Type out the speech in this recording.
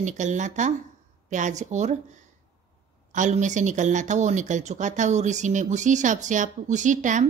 निकलना था, प्याज और आलू में से निकलना था, वो निकल चुका था। और इसी में उसी हिसाब से आप उसी टाइम।